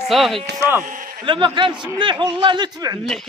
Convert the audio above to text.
صافي صافي. لا ما كانش مليح والله لا تبع. مليح.